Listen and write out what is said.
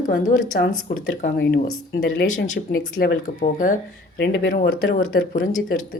வந்து ஒரு சான்ஸ் கொடுத்துருக்காங்க யூனிவர்ஸ். இந்த ரிலேஷன்ஷிப் நெக்ஸ்ட் லெவலுக்கு போக, ரெண்டு பேரும் ஒருத்தர் ஒருத்தர் புரிஞ்சுக்கிறதுக்கு.